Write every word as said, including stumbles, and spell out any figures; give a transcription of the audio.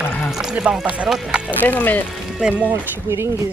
Ajá. Les vamos a pasar otra. Tal vez no me, me mojo el chihuiringui.